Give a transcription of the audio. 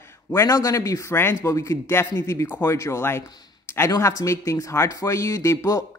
We're not going to be friends, but we could definitely be cordial. Like, I don't have to make things hard for you. They both